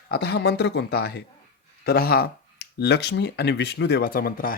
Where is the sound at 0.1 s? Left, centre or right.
Left.